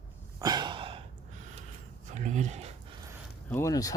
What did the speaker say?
블루베리. 요거는.